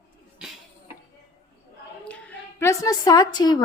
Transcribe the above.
પ્રશ્ન 7 છે.